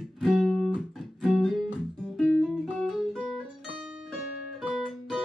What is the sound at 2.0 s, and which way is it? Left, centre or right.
Guitar, centre.